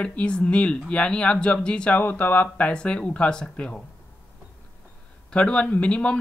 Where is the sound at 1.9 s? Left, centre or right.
Left.